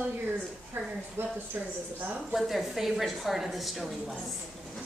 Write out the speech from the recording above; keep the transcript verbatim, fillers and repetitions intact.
Tell your partners what the story was about. What their favorite part of the story was.